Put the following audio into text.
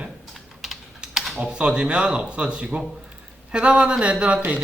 없어지면 없어지고 해당하는 애들한테 이제.